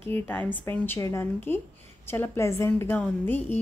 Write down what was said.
Time spend చేయడానికి చాలా ప్లెజెంట్గా ఉంది.